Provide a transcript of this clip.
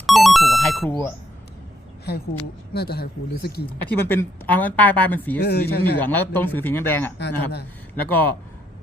เรียกไม่ถูกอะไฮครูอะ ไฮคูน่าจะไฮคูหรือสกิน ไอ้ที่มันเป็นเอาป้ายเป็นสี เออ สี ใช่ เหลืองๆแล้วตรงสีแดงๆอะนะครับ จำได้ แล้วก็